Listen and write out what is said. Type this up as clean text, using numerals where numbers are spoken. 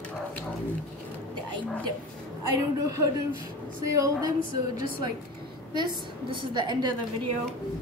I don't know how to say all of them, so just like this is the end of the video.